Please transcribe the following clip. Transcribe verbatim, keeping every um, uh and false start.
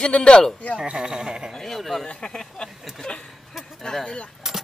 Denda lo. Ya. Ini udah. Nah,